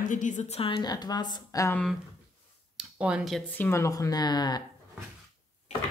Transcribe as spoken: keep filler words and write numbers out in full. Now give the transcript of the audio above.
Dir diese Zahlen etwas? Ähm, und jetzt ziehen wir noch eine